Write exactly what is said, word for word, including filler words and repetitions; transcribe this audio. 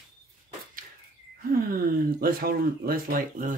Hmm, let's hold them. Let's lay, let's.